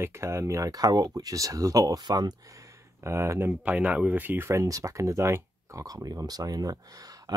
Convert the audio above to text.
You know, co-op, which is a lot of fun. I remember playing that with a few friends back in the day. God, I can't believe I'm saying that.